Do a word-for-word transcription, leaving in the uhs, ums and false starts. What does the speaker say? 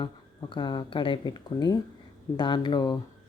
ఒక కడాయి పెట్టుకుని దానిలో.